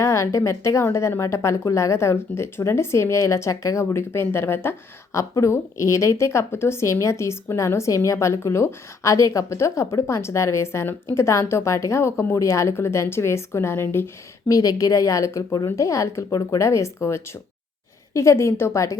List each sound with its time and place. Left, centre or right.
0.0 s a sound: left
0.3 s a woman's voice: left
5.1 s a woman's voice: left
14.4 s a woman's voice: left